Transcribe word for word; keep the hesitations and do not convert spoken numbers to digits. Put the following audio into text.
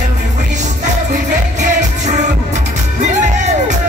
Every wish that we make it true. Remember.